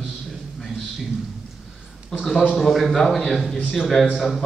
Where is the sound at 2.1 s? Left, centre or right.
Centre.